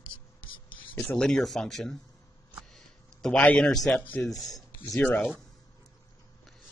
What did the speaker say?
It's a linear function. The y-intercept is 0.